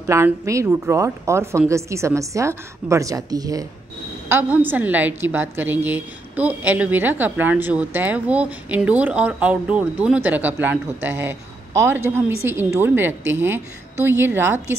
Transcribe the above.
Plant में root rot और fungus की समस्या बढ़ जाती है। अब हम सनलाइट की बात करेंगे तो एलोवेरा का प्लांट जो होता है वो इंडोर और आउटडोर दोनों तरह का प्लांट होता है। और जब हम इसे इंडोर में रखते हैं तो ये रात के